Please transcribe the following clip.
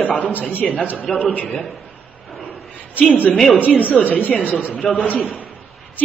法中呈现，那怎么叫做觉？镜子没有镜色呈现的时候，怎么叫做镜？